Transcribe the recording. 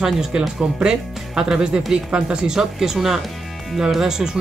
Años que las compré a través de Freak Fantasy Shop, que es una, la verdad, eso es